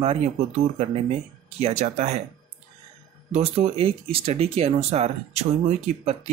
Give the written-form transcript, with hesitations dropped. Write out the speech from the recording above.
बीमारियों को दूर करने में किया जाता है। दोस्तों, एक स्टडी के अनुसार छुईमुई की पत्ती।